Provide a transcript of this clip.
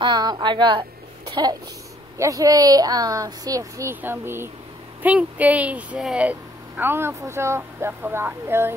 I got text yesterday, CFC gonna be pink day said, I don't know for sure, but I forgot really.